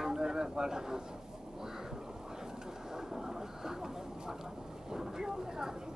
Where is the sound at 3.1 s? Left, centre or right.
Centre.